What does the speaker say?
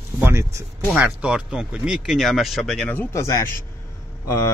Van itt pohártartónk, hogy még kényelmesebb legyen az utazás.